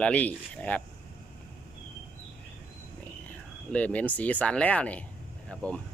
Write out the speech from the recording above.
ลารี่นะครับ นี่เริ่มเห็นสีสันแล้วนี่นะครับผม